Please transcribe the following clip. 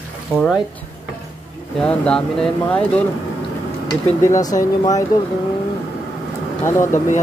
Alright. Yan, dami na yan mga idol. Depende lang sa inyo mga idol kung ano, damihan.